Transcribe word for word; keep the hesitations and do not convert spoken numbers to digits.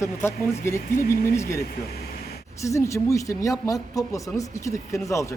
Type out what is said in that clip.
Takmanız gerektiğini bilmeniz gerekiyor. Sizin için bu işlemi yapmak toplasanız iki dakikanızı alacak.